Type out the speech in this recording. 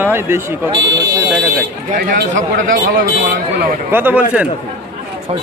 হয় দেশি কত করে হচ্ছে দেখা যাক। সব করে দাও, ভালো হবে তোমার, আমি করলাম। কত বলছেন?